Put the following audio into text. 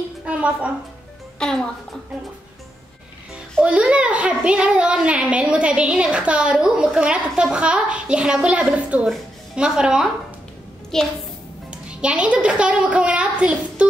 أنا موافقة. أنا موافقة. أنا موافقة. قولوا لنا لو حابين أنا روان نعمل، متابعينا بيختاروا مكونات الطبخة اللي حناكلها بالفطور. موافقة روان؟ Yes. يعني انتوا بتختاروا مكونات الفطور.